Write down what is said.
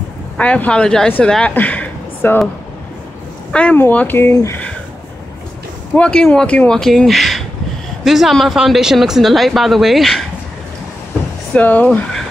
I apologize for that. So I am walking, walking, walking, walking. This is how my foundation looks in the light, by the way. So.